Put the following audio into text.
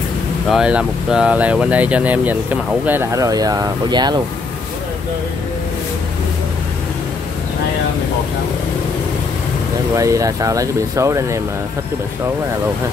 Rồi là một lèo bên đây cho anh em nhìn cái mẫu cái đã rồi báo giá luôn. Để em quay ra sao lấy cái biển số để anh em thích cái biển số ra luôn ha.